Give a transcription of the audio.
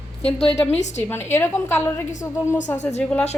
কিন্তু এটা মিষ্টি, মানে এরকম কালারের কিছু তরমুজ আছে যেগুলো আসলে।